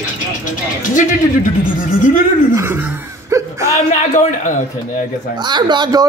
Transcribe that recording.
I'm not going to. Okay, I guess I'm not going.